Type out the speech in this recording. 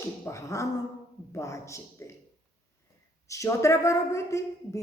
Погано бачити. Що треба робити?